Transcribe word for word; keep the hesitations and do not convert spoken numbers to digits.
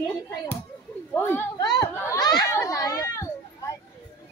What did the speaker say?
Uy! Ah! Layo.